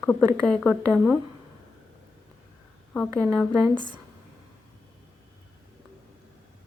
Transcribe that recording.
కొబ్బరికాయ కొట్టాము. ఓకేనా ఫ్రెండ్స్?